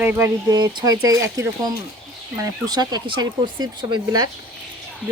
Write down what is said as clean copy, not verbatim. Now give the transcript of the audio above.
এবার ঈদে ছয় চাই একই রকম মানে পোশাক, একই শাড়ি পরছি, সবাই ব্ল্যাক।